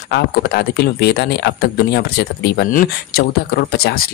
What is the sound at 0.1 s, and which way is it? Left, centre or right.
Speech, left.